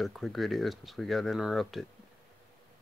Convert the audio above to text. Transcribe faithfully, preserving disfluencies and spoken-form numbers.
A quick video since we got interrupted.